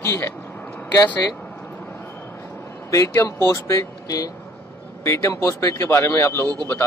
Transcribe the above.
की है। कैसे? पेटीएम पोस्टपेड के बारे में आप लोगों को बता।